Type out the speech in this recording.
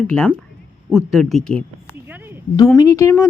লাগলাম উত্তর দিকে। 2 মিনিটের মধ্যে।